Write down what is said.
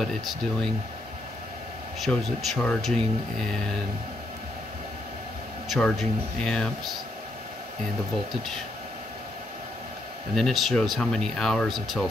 It's doing. Shows it charging and charging amps and the voltage. And then it shows how many hours until